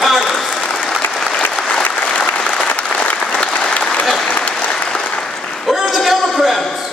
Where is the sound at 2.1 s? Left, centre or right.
Left.